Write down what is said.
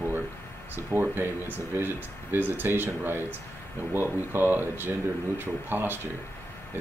Support payments, and visitation rights, and what we call a gender-neutral posture.